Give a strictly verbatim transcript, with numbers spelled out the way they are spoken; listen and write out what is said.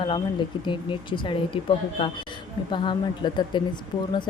मला म्हणले की ती नेटची साडी आहे, ती पाहू का? मी पहा म्हटलं, तर त्यांनी पूर्ण.